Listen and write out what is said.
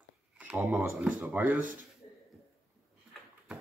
Schauen wir mal, was alles dabei ist.